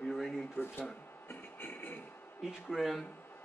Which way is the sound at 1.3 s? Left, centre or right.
Left.